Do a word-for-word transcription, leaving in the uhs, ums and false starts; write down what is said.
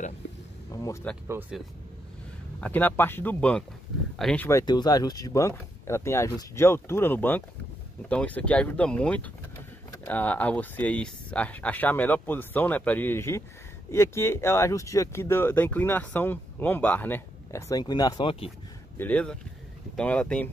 Vou mostrar aqui pra vocês. Aqui na parte do banco, a gente vai ter os ajustes de banco. Ela tem ajuste de altura no banco. Então isso aqui ajuda muito a, a você aí achar a melhor posição, né, para dirigir. E aqui é o ajuste aqui da, da inclinação lombar, né? Essa inclinação aqui, beleza? Então ela tem